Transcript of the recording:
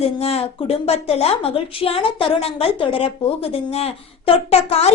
குடும்பத்துல மகிழ்ச்சியான தருணங்கள் தொடர போகுதுங்க. தொட்ட காரியம்.